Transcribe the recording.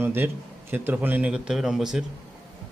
আমাদের ক্ষেত্রফল নির্ণয় করতে হবে রম্বসের।